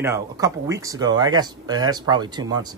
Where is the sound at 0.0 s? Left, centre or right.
Centre.